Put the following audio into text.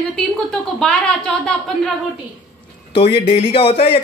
तीन कुत्तों को 12, 14, 15 रोटी। तो ये डेली का होता है या?